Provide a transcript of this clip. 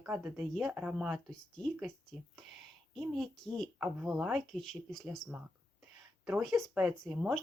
Яка додає аромату стійкості і м'який обволакуючий післясмак. Трохи спецій можна.